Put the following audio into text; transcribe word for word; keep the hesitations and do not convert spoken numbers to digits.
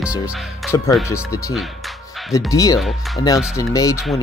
Sixers to purchase the team. The deal, announced in May twenty.